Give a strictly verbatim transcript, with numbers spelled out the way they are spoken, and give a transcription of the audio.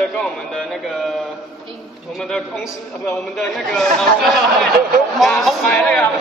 跟我们的那个我们的公司啊，不，我们的那个老师买那个。